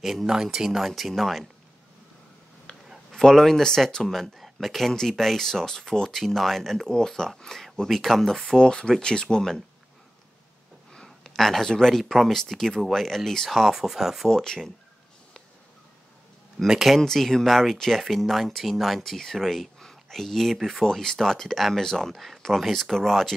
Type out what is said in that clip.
In 1999. Following the settlement, MacKenzie Bezos, 49, an author, will become the fourth richest woman and has already promised to give away at least half of her fortune. MacKenzie, who married Jeff in 1993, a year before he started Amazon from his garage.